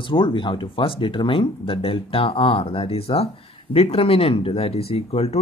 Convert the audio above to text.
Rule, we have to first determine the delta R, that is a determinant, that is equal to